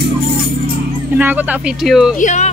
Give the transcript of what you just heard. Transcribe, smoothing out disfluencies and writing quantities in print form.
Ini aku tak video. Iya.